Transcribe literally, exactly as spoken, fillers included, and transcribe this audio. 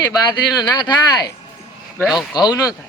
બાજરીનો ના થાય, ઘઉં ઘઉં નો થાય.